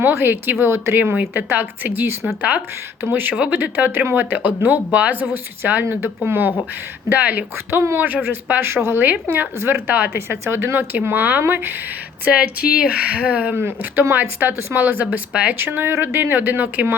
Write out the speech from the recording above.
Які ви отримуєте. Так, це дійсно так, тому що ви будете отримувати одну базову соціальну допомогу. Далі, хто може вже з 1 липня звертатися? Це одинокі мами, це ті, хто має статус малозабезпеченої родини, одинокі мами.